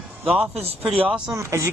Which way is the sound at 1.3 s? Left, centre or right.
Right.